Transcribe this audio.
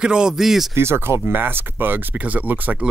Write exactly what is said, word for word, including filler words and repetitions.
Look at all these. These are called mask bugs because it looks like